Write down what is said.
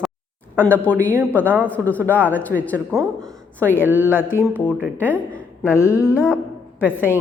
அந்த பொடியும் இப்போ தான் சுடு சுடாக அரைச்சி வச்சுருக்கோம். ஸோ எல்லாத்தையும் போட்டுட்டு நல்லா பிசைங்க.